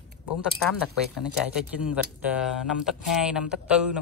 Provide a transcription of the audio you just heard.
4 tấc 8 đặc biệt là nó chạy cho chinh vịt 5 tấc 2, 5 tấc 4, 5.